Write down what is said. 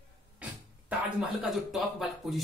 ताजमहल का जो टॉप वाला पोजीशन।